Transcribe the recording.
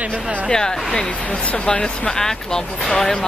Inderdaad. Ja, ik weet niet. Ik was zo bang dat ze me aanklampen of zo helemaal.